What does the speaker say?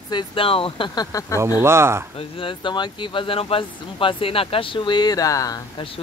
Vocês estão? Vamos lá! Hoje nós estamos aqui fazendo um passeio na cachoeira.